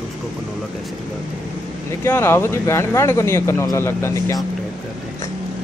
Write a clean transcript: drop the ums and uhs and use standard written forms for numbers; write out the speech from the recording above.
उसको कनोला कैसे लगाते हैं। निक्या राव दी बहन बहन को नहीं कनोला लगता निक्या। सब्सक्राइब कर दें।